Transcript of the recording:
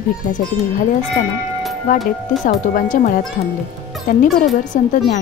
भेटण्यासाठी निघाले असताना वाटेत ते सावतोबांच्या मळ्यात थांबले. त्यांनी बरोबर संत.